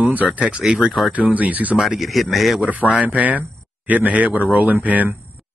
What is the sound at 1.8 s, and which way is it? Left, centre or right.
Speech, centre.